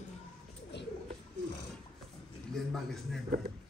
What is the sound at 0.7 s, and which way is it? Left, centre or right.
Pigeon, left.